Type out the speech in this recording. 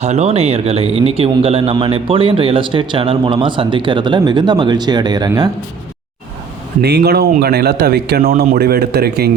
Hello நேயர்களே, இன்றைக்கி உங்களை நம்ம Napoleon real estate channel மூலமாக சந்திக்கிறதுல மிகுந்த மகிழ்ச்சி அடைகிறேங்க. நீங்களும் உங்கள் நிலத்தை விற்கணும்னு முடிவெடுத்திருக்கீங்க.